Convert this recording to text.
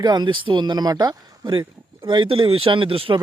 అందిస్తూ ఉందన్నమాట. మరి రైతులు ఈ విషయాన్ని దృష్టిలో